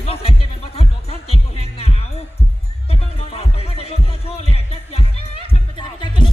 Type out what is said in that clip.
มาใส่ใจมันมาทัดอกทัดใจกูแหงหนาว ไปเบิ่งหมอลำไปในเบิ่งตาโชว์แหลกจะเสียมันจะ